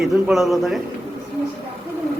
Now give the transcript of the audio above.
इथून पळवलं होतं काय?